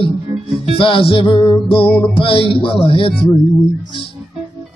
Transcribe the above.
If I was ever gonna pay, well, I had 3 weeks.